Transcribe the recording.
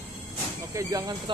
Oke, jangan.